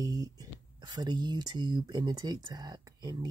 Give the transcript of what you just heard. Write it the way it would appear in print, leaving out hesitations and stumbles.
For the YouTube and the TikTok and